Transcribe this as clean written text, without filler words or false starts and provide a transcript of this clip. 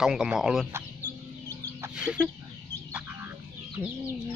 Cong cả mọ luôn.